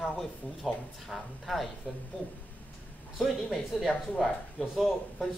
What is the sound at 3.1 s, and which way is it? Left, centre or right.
Speech, centre.